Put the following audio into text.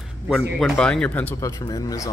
When buying your pencil pouch from Amazon,